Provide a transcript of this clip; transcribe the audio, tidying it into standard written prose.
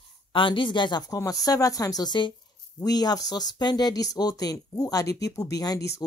And these guys have come out several times to say, we have suspended this whole thing. Who are the people behind this whole